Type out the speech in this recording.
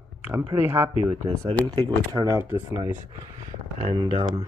I'm pretty happy with this. I didn't think it would turn out this nice. And